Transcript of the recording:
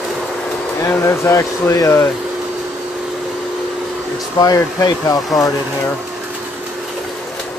And there's actually a expired PayPal card in there.